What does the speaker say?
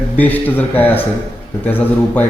Best जर काय असेल तर त्याचा जर उपाय.